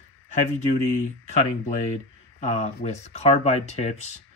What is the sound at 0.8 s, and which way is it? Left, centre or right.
Speech, centre.